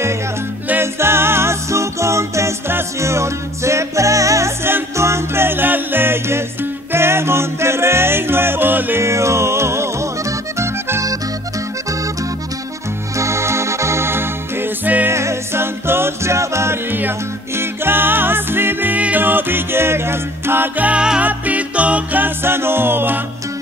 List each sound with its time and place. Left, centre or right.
0.7 s music: right
4.6 s music: right
9.0 s music: right
10.6 s accordion: right
13.2 s music: right
15.0 s music: right